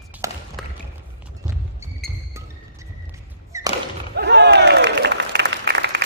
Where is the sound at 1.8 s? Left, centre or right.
Centre.